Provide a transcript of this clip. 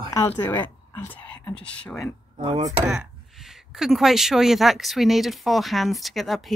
I'll do it. I'm just showing what's there. Couldn't quite show you that because we needed four hands to get that piece.